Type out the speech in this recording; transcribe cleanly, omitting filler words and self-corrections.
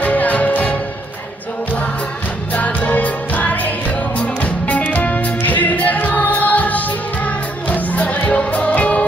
좋아한다고 말해요. 그대 없이 못 살아요.